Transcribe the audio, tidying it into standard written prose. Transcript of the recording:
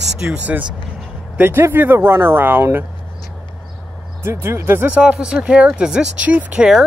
Excuses. They give you the runaround. Does this officer care? Does this chief care?